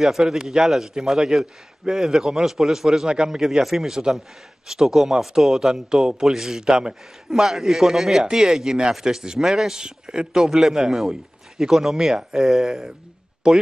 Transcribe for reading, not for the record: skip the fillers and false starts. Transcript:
Ενδιαφέρεται και για άλλα ζητήματα και ενδεχομένως πολλές φορές να κάνουμε και διαφήμιση όταν στο κόμμα αυτό, όταν το πολύ συζητάμε. Μα οικονομία. Τι έγινε αυτές τις μέρες, το βλέπουμε όλοι. Οικονομία. Πολύ